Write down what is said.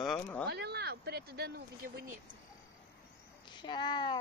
Ó. Olha lá o preto da nuvem, que bonito. Tchau.